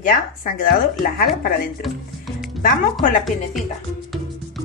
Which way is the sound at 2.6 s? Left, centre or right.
Left.